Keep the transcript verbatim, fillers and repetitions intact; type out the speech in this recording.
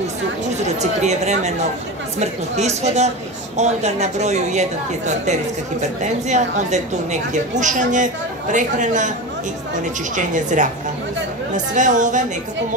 Su uzroci prijevremenog smrtnog ishoda, onda na broju jedan je to arterijska hipertenzija, onda je tu negdje pušenje, prehrana i onečišćenje zraka. Na sve ove nekako